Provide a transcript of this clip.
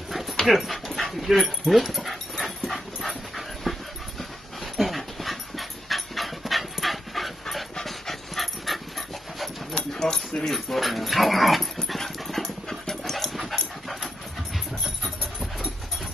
Get it. Get it. Yep. Fuck City is now.